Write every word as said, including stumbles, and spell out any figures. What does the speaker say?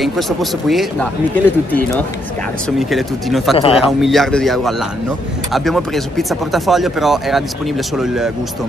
In questo posto qui, da Michele Tutino, scarso Michele Tutino, fatturerà un miliardo di euro all'anno. Abbiamo preso pizza portafoglio, però era disponibile solo il gusto.